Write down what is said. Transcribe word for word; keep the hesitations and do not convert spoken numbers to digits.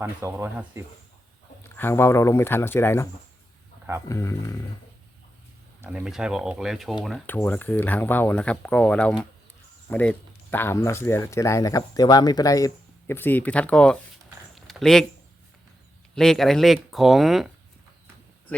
พันสองร้อยห้าสิบ หางว่าวเราลงไม่ทันเราเสียดายเนาะ ครับ อืม อันนี้ไม่ใช่ว่าออกแล้วโชว์นะ โชว์นะคือหางว่าวนะครับ ก็เราไม่ได้ตามเราเสียเสียดายนะครับ แต่ว่าไม่เป็นไร FC พิทัศน์ก็เลข เลขอะไรเลขของ